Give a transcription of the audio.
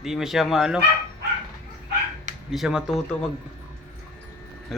Di mo siya maano. Di siya matuto mag.